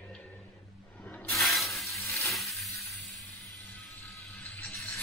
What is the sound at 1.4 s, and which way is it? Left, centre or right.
Spray, centre.